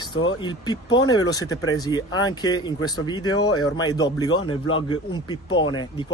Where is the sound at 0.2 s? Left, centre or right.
Centre.